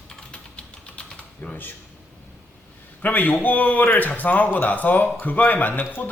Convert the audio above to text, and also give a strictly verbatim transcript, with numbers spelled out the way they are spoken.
이런 식으로. 그러면 요거를 작성하고 나서 그거에 맞는 코드.